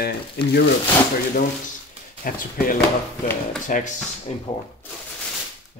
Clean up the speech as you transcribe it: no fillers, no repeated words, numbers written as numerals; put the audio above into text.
Europe, so you don't have to pay a lot of tax import.